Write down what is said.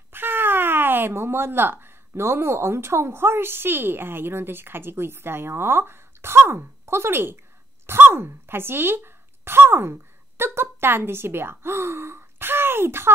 太 뭐뭐 了 너무 엄청 훨씬 이런 뜻이 가지고 있어요. 烫 콧소리 텅 다시 텅 뜨겁다는 뜻이고요. 太烫.